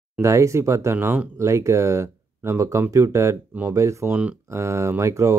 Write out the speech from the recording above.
இந்த ஐசி பார்த்தோன்னா லைக் நம்ம computer, mobile phone, micro.